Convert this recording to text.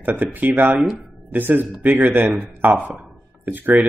that the p-value, this is bigger than alpha. It's greater